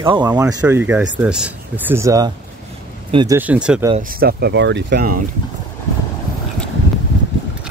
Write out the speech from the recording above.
Oh, I want to show you guys this. This is in addition to the stuff I've already found.